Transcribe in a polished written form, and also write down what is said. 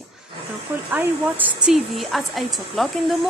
كنقول I watch TV at 8 o'clock in the.